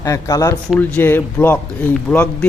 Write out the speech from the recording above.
Colourful যে block, এই block দিয়ে।